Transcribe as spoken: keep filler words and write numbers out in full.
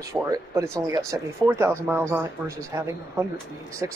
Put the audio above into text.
for it, but it's only got seventy-four thousand miles on it versus having a hundred eighty-six.